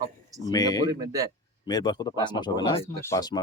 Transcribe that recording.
মেয়ে। মেয়ের বয়স কত? 5 মাস হবে না? 5 মাস।